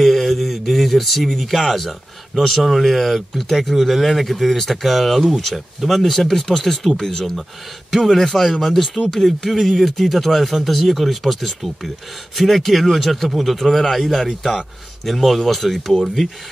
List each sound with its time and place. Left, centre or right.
0.0 s a sound: centre
1.6 s a man's voice: centre
1.9 s speech: centre
7.0 s a man's voice: centre
8.5 s speech: centre